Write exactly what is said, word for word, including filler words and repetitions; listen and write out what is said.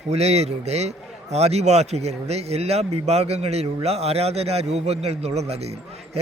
പുലയരുടെ, ആദിവാസികളുടെ എല്ലാ വിഭാഗങ്ങളിലുള്ള ആരാധനാ രൂപങ്ങൾ എന്നുള്ള നിലയിൽ.